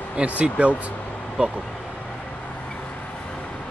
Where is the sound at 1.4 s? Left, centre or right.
Right.